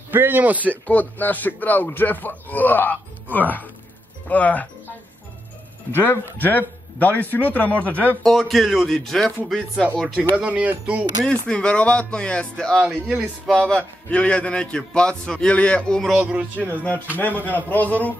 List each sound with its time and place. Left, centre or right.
0.1 s speech: right
0.8 s speech: left
5.9 s speech: left
8.2 s speech: centre
10.3 s speech: centre
11.2 s a man's voice: centre
13.0 s a man's voice: centre
13.5 s a man's voice: centre
14.1 s a man's voice: centre
16.2 s a man's voice: centre
16.8 s speech: left